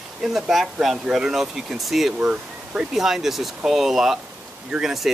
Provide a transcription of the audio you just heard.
In the background here, I don't know if you can see it, we're right behind us is Ko'olau. You're going to say